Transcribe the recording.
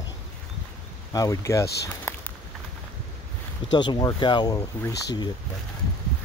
I would guess. If it doesn't work out, we'll reseed it. But.